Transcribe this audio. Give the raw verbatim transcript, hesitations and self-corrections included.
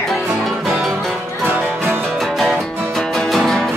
(no speech)